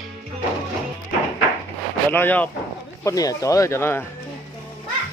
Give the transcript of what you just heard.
Cov no yog poj niam cov, cov no.